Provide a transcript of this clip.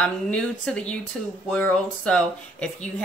I'm new to the YouTube world, so if you